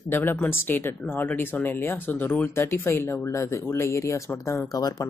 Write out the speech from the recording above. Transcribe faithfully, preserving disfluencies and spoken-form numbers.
Development stated நான் already சொன்னேன் இல்லையா? ஸோ இந்த ரூல் தேர்ட்டி ஃபைவ்ல உள்ளது உள்ள ஏரியாஸ் மட்டும் தான் கவர் பண்ண.